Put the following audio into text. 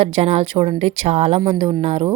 జనాలు చూడండి, చాలా మంది ఉన్నారు.